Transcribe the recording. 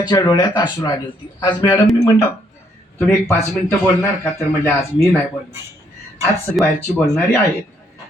डोळ्यात अश्रू आली होती. आज मॅडम मी म्हणलं, तुम्ही एक 5 मिनिटं बोलणार का? तर म्हणजे आज मी नाही बोलणार, आज सगळी बाहेरची बोलणारी आहेत.